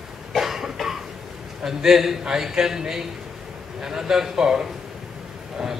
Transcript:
And then I can make another form.